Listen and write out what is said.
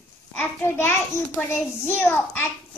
After that, you put a 0 at